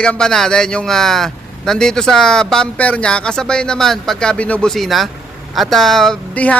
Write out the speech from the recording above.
Pa natin yung nandito sa bumper niya, kasabay naman pagka binubusina. At di.